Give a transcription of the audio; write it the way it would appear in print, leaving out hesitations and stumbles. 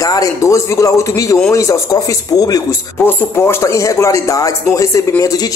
Pagarem 2,8 milhões aos cofres públicos por suposta irregularidades no recebimento de